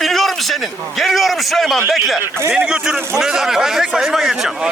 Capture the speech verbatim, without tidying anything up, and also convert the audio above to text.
Biliyorum senin. Geliyorum Süleyman, bekle. Beni götürün. Bu ne demek? Ben tek başıma geçeceğim.